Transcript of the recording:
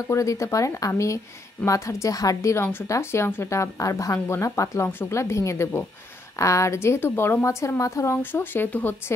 করে দিতে পারেন। আমি মাথার যে হাড্ডির অংশটা সে অংশটা আর ভাঙবো না, পাতলা অংশগুলো ভেঙে দেব। আর যেহেতু বড় মাছের মাথার অংশ সেহেতু হচ্ছে